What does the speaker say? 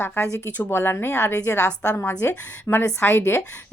তাকায় যে কিছু বলার নেই। আর এই যে রাস্তার মাঝে মানে সাইডে।